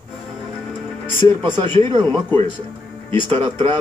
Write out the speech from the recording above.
Ser passageiro é uma coisa. Estar atrás